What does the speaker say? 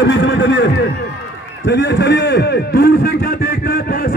बीच में चलिए चलिए चलिए, दूर से क्या देखता है, पास।